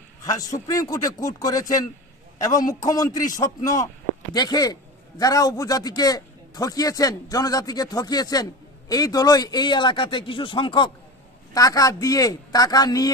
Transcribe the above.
Supreme কোর্টে court করেছেন এবং মুখ্যমন্ত্রীর স্বপ্ন দেখে যারা উপজাতিকে ঠকিয়েছেন, জনজাতিকে ঠকিয়েছেন, এই দলই এই এলাকাতে কিছু সংখ্যক টাকা দিয়ে, টাকা নিয়ে।